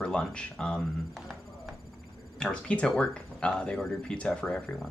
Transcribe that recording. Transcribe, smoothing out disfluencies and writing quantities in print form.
For lunch. There was pizza at work. They ordered pizza for everyone.